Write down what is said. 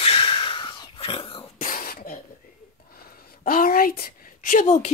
Alright, triple kill.